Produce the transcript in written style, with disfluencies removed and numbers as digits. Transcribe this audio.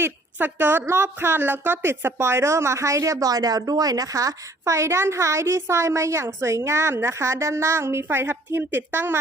ติดสเกิร์ตรอบคันแล้วก็ติดสปอยเลอร์มาให้เรียบร้อยแล้วด้วยนะคะ ไฟด้านท้ายดีไซน์มาอย่างสวยงามนะคะ ด้านล่างมีไฟทับทิมติดตั้งมา